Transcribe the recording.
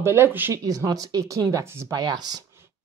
Elegushi is not a king that is biased.